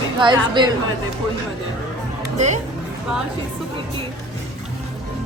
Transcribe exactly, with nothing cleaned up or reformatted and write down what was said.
Guys, bill. मध्ये फुलमध्ये. ते Wow, she's so pretty.